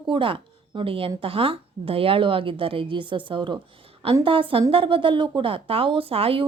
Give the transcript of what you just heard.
ಕೂಡ ನೋಡಿ ಎಂತಹ ದಯಾಳು ಆಗಿದ್ದಾರೆ ಜೀಸಸ್ ಅವರು. ಅಂತಹ ಸಂದರ್ಭದಲ್ಲೂ ಕೂಡ ತಾವು ಸಾಯುವ.